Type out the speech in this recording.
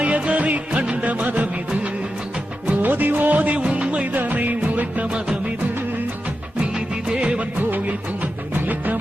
நாயகனை கண்ட மதம் இது, ஓதி ஓதி உண்மைதனை உரைத்த மதம் இது, நீதி தேவன் கோவில் கொண்டு நிலைத்த.